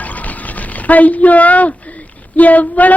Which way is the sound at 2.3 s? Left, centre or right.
Left.